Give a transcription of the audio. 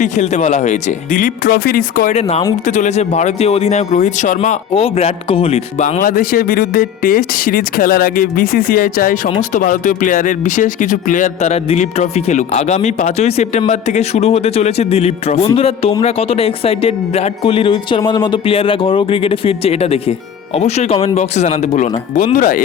খেলতে বলা হয়েছে। দিলীপ ট্রফির স্কোয়াডে নাম উঠতে চলেছে ভারতীয় অধিনায়ক রোহিত শর্মা ও বিরাট কোহলির। বাংলাদেশের বিরুদ্ধে টেস্ট সিরিজ খেলার আগে বিসিসিআই চায় সমস্ত ভারতীয় প্লেয়ারের বিশেষ কিছু প্লেয়ার তারা দিলীপ ট্রফি খেলুক। আগামী 5ই সেপ্টেম্বর থেকে শুরু হতে চলেছে দিলীপ ট্রফি। বন্ধুরা, তোমরা কতটা এক্সাইটেড বিরাট কোহলি, রোহিত শর্মার মতো প্লেয়াররা ঘরোয়া ক্রিকেটে ফিরছে এটা দেখে? অবশ্যই কমেন্ট বক্সে জানাতে ভুলো না। বন্ধুরা।